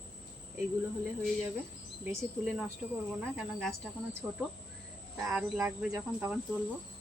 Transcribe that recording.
এইগুলো হলে হয়ে যাবে। বেশি তুলে নষ্ট করব না, কেন গাছটা এখনও ছোটো, তা আরও লাগবে যখন তখন তুলবো।